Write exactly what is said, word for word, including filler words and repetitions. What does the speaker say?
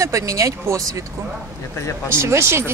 Поменять посвідку. Это я Вы.